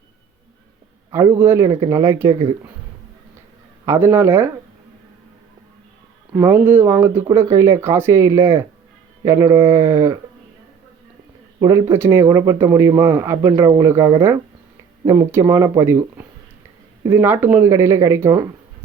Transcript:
அழுகுதல் எனக்கு நல்லா கேட்குது. அதனால் மருந்து வாங்கிறதுக்கு கூட கையில் காசே இல்லை, என்னோடய உடல் பிரச்சனையை குணப்படுத்த முடியுமா அப்படின்றவங்களுக்காக தான் இந்த முக்கியமான பதிவு. இது நாட்டு மருந்து கடையில் கிடைக்கும்.